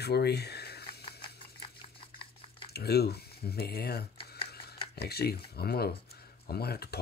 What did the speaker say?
Before we, ooh, yeah. Actually, I'm gonna have to.